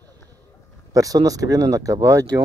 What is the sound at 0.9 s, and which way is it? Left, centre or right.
Speech, right.